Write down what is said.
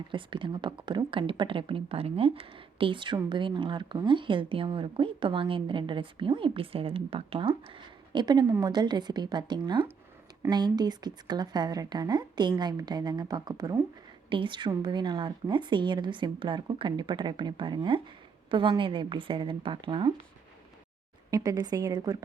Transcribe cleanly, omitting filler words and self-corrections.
Recipe தாங்க பார்க்க போகிறோம். கண்டிப்பாக ட்ரை பண்ணி பாருங்கள். டேஸ்ட் ரொம்பவே நல்லாயிருக்குங்க, ஹெல்த்தியாகவும் இருக்கும். இப்போ வாங்க இந்த ரெண்டு ரெசிபியும் எப்படி செய்கிறதுன்னு பார்க்கலாம். இப்போ நம்ம முதல் ரெசிபி பார்த்திங்கன்னா 90s கிட்ஸ்க்கெல்லாம் ஃபேவரட்டான தேங்காய் மிட்டாய் தாங்க பார்க்க போகிறோம். டேஸ்ட் ரொம்பவே நல்லாயிருக்குங்க, செய்கிறதும் சிம்பிளாக இருக்கும். கண்டிப்பாக ட்ரை பண்ணி பாருங்கள். இப்போ வாங்க இதை எப்படி செய்கிறதுன்னு பார்க்கலாம். இப்போ இதை செய்கிறதுக்கு ஒரு